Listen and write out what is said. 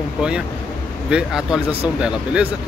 Acompanha, vê a atualização dela, beleza?